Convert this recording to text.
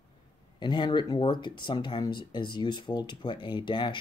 In handwritten work, it sometimes is useful to put a dash.